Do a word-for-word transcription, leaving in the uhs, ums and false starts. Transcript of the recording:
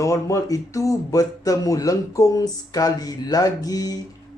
Normal itu bertemu lengkung sekali lagi.